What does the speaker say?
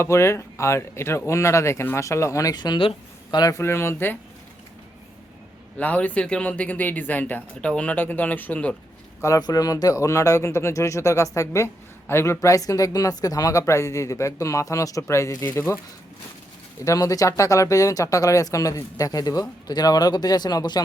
কাপড়ের। আর এটার ওড়নাটা দেখেন, মাশাআল্লাহ অনেক সুন্দর কালারফুলের মধ্যে, লাহোরি সিল্কের মধ্যে কিন্তু এই ডিজাইনটা। এটা ওড়নাটাও কিন্তু অনেক সুন্দর কালারফুলের মধ্যে, ওড়নাটাও কিন্তু আপনার ঝুরি সুতার কাজ থাকবে। আর এগুলোর প্রাইস কিন্তু একদম আজকে ধামাকা প্রাইসে দিয়ে দেবো, একদম মাথা নষ্ট প্রাইসে দিয়ে দেবো। এটার মধ্যে চারটা কালার পেয়ে যাবেন, চারটা কালারই আজকে আমরা দেখাই দেবো। তো যারা অর্ডার করতে চাচ্ছেন অবশ্যই।